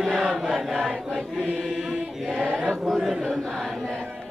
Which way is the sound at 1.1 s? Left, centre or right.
Centre.